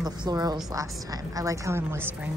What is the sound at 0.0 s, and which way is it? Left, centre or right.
A woman's voice, centre.